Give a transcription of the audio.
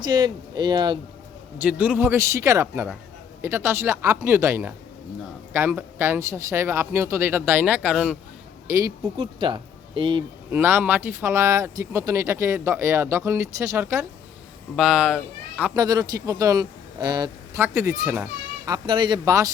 যে দুর্ভোগের শিকার আপনারা, এটা তো আসলে আপনিও দায়ী না। না। কায়েম সাহেব, আপনিও তো এটা দায়ী না, কারণ এই পুকুরটা এই না মাটি ফালা ঠিক মতন এটাকে দখল নিচ্ছে সরকার, বা আপনাদেরও ঠিক মতন থাকতে দিচ্ছে না। আপনারা এই যে বাঁশ।